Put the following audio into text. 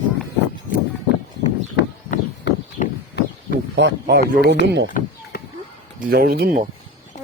Ha, yoruldun mu? Yoruldun mu?